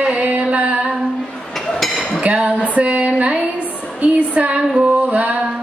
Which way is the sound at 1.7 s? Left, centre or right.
Centre.